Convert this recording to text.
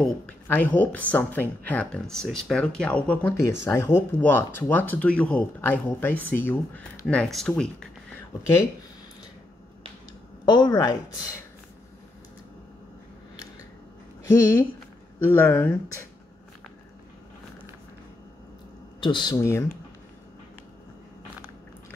Hope. I hope something happens. Eu espero que algo aconteça. I hope what? What do you hope? I hope I see you next week. Ok? Alright. He learned to swim.